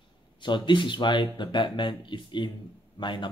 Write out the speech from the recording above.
So this is why The Batman is in my number.